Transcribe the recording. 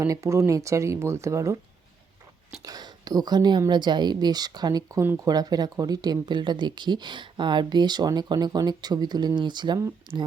মানে পুরো নেচারই বলতে পারো। তো ওখানে আমরা যাই, বেশ খানিকক্ষণ ঘোরাফেরা করি, টেম্পলটা দেখি, আর বেশ অনেক অনেক অনেক ছবি তুলে নিয়েছিলাম।